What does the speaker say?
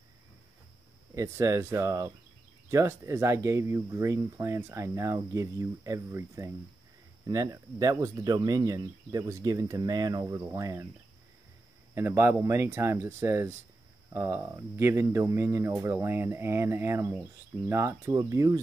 It says, just as I gave you green plants, I now give you everything. And that was the dominion that was given to man over the land. In the Bible, many times it says, given dominion over the land and animals, not to abuse.